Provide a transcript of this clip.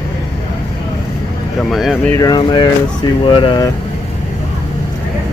Got my amp meter on there. Let's see what.